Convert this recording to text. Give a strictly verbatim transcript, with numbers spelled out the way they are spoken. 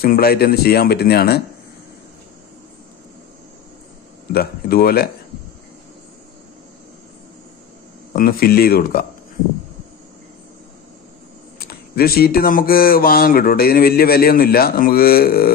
സിമ്പിളായിട്ട് തന്നെ ചെയ്യാൻ പറ്റുന്നതാണ്. ഇതാ ഇതുപോലെ ഒന്ന് ഫില്ല് ചെയ്ത് കൊടുക്കാം. ഇത് ഷീറ്റ് നമുക്ക് വാങ്ങാൻ കിട്ടും കേട്ടോ. ഇതിന് വലിയ വിലയൊന്നുമില്ല. നമുക്ക്.